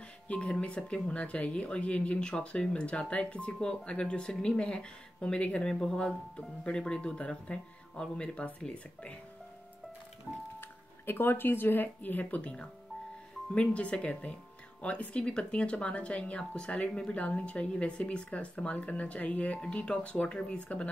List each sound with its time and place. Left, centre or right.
0.3 s speech: centre
10.6 s speech: left
12.4 s speech: centre